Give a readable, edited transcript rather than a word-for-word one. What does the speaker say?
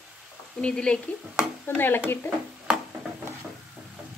ഇനി ഇതിലേക്ക് ഒന്ന് ഇളക്കിയിട്ട്.